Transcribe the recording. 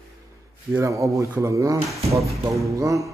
Bu yer ham oboy qilingan, fartuklar urilgan.